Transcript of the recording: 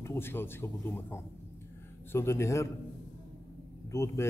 Çka po du me thonë. Se ndonjëherë duhet me.